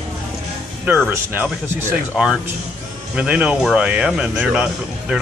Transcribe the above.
Nervous now because these things aren't. I mean, they know where I am, and they're not.